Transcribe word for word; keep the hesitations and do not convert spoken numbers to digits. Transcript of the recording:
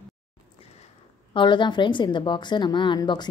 அவ்வளோதான் ஃப்ரெண்ட்ஸ், இந்த பாக்ஸை நம்ம அன்பாக்சிங்.